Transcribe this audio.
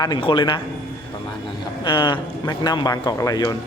หนึ่งคนเลยนะ ประมาณนั้นครับ แมกนัมบางกอกอะไหล่ยนต์